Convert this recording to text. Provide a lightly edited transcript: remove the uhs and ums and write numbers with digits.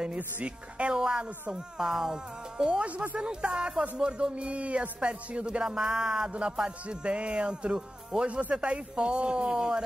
Zica. É lá no São Paulo. Hoje você não tá com as mordomias pertinho do gramado, na parte de dentro. Hoje você tá aí fora.